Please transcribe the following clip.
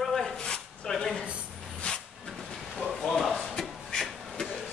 Right way. Sorry, Glenn. One.